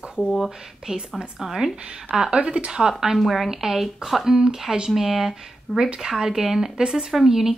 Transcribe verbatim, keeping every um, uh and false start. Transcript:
Core piece on its own. Uh, over the top, I'm wearing a cotton cashmere ribbed cardigan. This is from Uniqlo.